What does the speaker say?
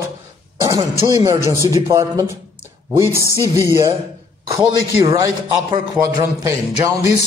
To emergency department with severe colicky right upper quadrant pain, jaundice.